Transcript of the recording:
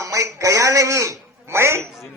मैं गया नहीं, मैं।